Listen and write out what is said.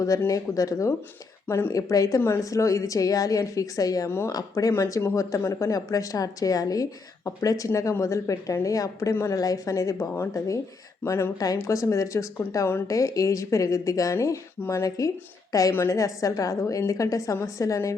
కుదరనే కుదరదు. మనం ఎప్పుడైతే మనసులో ఇది చేయాలి అని ఫిక్స్ అయ్యామో అప్పుడే మంచి ముహూర్తం అనుకొని అప్పుడే స్టార్ట్ చేయాలి. అప్పుడే చిన్నగా మొదలు పెట్టండి. అప్పుడే మన లైఫ్ అనేది బాగుంటుంది. మనం టైం కోసం ఎదురు చూసుకుంటూ ఉంటే ఏజ్ పెరుగుద్ది, కానీ మనకి టైం అనేది అస్సలు రాదు. ఎందుకంటే సమస్యలు అనేవి.